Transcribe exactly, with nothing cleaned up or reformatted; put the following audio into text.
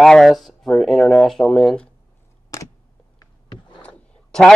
For international men. Ty.